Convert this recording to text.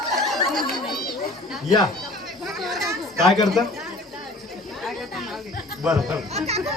या. काय करता? बरं.